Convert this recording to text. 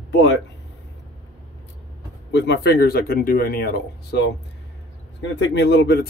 But with my fingers, I couldn't do any at all. So it's going to take me a little bit of